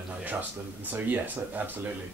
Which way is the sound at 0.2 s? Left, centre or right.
Right.